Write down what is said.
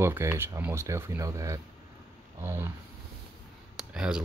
12 gauge. I most definitely know that. It has a